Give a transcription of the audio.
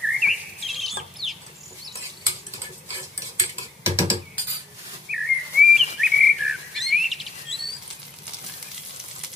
(no speech)